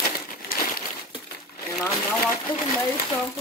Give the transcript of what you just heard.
And I know I could have made some.